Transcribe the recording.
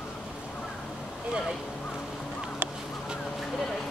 Edelleen. Edelleen.